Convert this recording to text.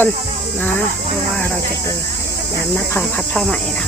นะเพราะว่าเราจะไป งานนภาพัดผ้าไหมนะคะ